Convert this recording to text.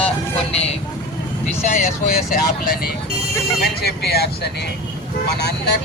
కొన్ని దిశ SOS యాప్లని, women safety apps అని మన అందరి.